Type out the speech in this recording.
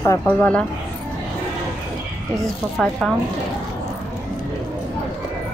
Purple wala. This is for £5.